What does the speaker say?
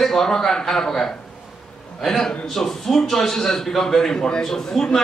घरमा खाना पकायो, होइन? So food choices has become very important. So फुडमा।